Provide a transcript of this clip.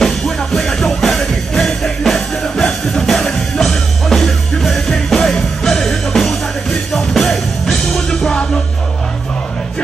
When I play, I don't felony. Anything less than the best is a felony. Love it or leave it, you better can't play. Better hit the bullseye, the kid don't play. If there was a problem,